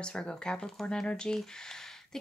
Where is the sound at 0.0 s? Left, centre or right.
Centre.